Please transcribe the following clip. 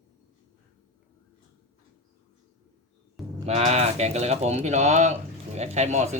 มาแกงกันเลยครับผมพี่น้องลุงแอดใช้หม้อ